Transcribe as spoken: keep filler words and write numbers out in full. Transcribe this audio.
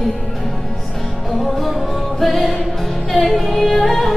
Oh, hey, hey, yeah.